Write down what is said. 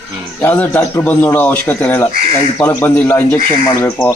ಯಾವುದೇ ಡಾಕ್ಟ್ರು ಬಂದು ನೋಡೋ ಅವಶ್ಯಕತೆ ಇಲ್ಲ. ಇದು ಫಲಕ್ಕೆ ಬಂದಿಲ್ಲ, ಇಂಜೆಕ್ಷನ್ ಮಾಡಬೇಕು.